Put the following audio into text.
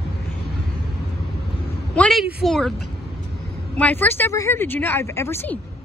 184. My first ever Heritage unit I've ever seen.